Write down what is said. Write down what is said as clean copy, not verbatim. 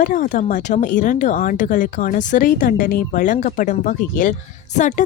அபராதம் மற்றும் 2 ஆண்டுகளுக்கான சிறை தண்டனை வழங்கப்படும் வகையில் சட்ட